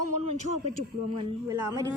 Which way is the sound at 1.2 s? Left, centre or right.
Centre.